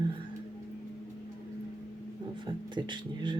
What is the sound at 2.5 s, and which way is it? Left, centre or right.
Speech, right.